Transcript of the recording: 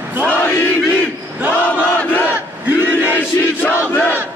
Tayyip'in damadı güneşi çaldı.